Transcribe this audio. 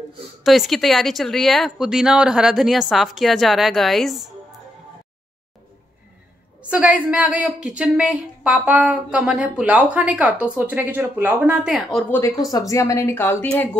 तो इसकी तैयारी चल रही है, पुदीना और हरा धनिया साफ किया जा रहा है guys. So guys मैं आ गई अब किचन में। पापा का मन है पुलाव खाने का, तो सोच रहे हैं कि चलो पुलाव बनाते हैं। और वो देखो सब्जियां मैंने निकाल दी हैं।